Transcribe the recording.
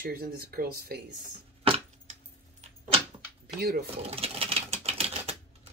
In this girl's face. Beautiful.